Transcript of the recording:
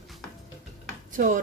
ചോറ്.